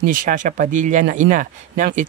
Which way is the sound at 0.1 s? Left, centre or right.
Right.